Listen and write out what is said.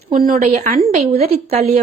உன்னுடைய அன்பை உதறித் தள்ளிய.